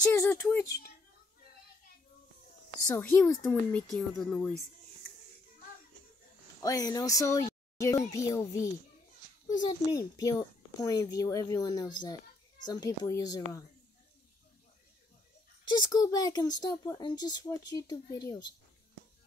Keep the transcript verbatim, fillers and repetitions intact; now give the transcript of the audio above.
Chairs are twitched. So he was the one making all the noise. Oh, and also your P O V. What does that mean? P O point of view. Everyone knows that. Some people use it wrong. Just go back and stop and just watch YouTube videos.